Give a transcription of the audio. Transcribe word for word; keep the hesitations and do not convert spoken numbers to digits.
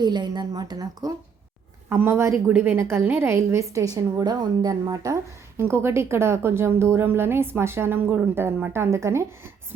Feel అయిందనమాట నాకు. అమ్మవారి గుడి వెనకాలనే రైల్వే స్టేషన్ కూడా ఉందన్నమాట. ఇంకొకటి ఇక్కడ కొంచెం దూరంలోనే శ్మశానం కూడా ఉంటుంది అనమాట. అందుకనే.